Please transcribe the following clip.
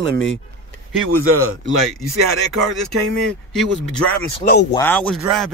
Me, he was like, you see how that car just came in? He was driving slow while I was driving.